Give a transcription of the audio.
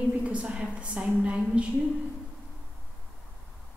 Because I have the same name as you?